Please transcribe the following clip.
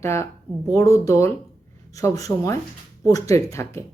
একটা বড় দল সব সময় পোস্টেড থাকে।